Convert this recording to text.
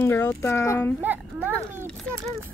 Girl tam. Mommy,